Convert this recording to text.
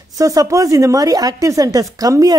so suppose இந்த மாதிரி active centres கம்மியாக